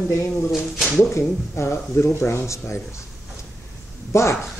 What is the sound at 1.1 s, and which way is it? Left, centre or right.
Speech, left.